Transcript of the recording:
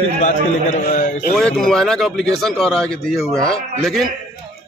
इस बात को लेकर वो एक मुआयना का एप्लीकेशन कह रहा है कि दिए हुए हैं, लेकिन।